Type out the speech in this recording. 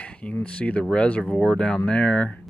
You can see the reservoir down there.